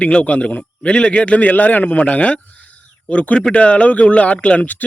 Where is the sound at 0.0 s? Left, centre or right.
Left.